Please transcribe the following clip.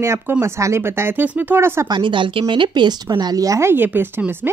मैंने आपको मसाले बताए थे, उसमें थोड़ा सा पानी डाल के मैंने पेस्ट बना लिया है। ये पेस्ट हम इसमें।